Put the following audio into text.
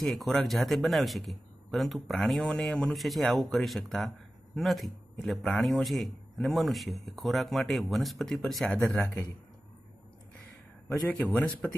છે ખોરાક જાતે બનાવી શકે, પરંતુ પ્રાણીઓ અને મનુષ્ય છે આવું કરી શકતા નથી. એટલે પ્રાણીઓ છે અને મનુષ્ય એ ખોરાક માટે વનસ્પતિ પર છે આધાર રાખે છે. હવે જોઈએ કે વનસ્પતિ.